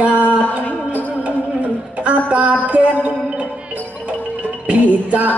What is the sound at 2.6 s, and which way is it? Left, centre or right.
Speech, right.